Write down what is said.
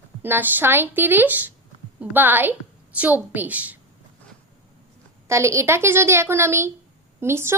না 37/24। তাহলে এটাকে যদি এখন আমি মিশ্র